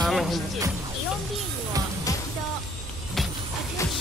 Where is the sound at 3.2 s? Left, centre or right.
Centre.